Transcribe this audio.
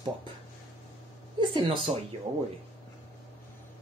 Pop. Este no soy yo, güey.